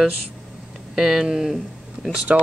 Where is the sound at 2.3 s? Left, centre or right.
Right.